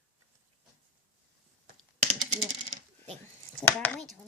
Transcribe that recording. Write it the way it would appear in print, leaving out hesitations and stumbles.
6. 네. 그 다음에 저는.